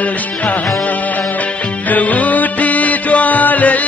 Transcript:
ለውዲቷ።